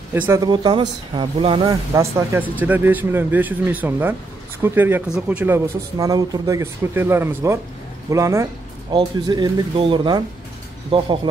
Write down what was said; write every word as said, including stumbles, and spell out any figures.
Eslatib o'tamiz, bularni dastavkasi ichida besh million besh yuz ming so'mdan. Skuterga qiziquvchilar bo'lsa, mana bu turdagi skuterlarimiz bor. Bularni olti yuz ellik dollardan xudo xohlasa.